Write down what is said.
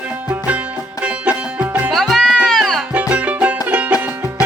বাবা।